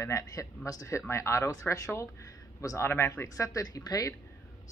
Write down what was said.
And that must have hit my auto threshold, was automatically accepted. He paid.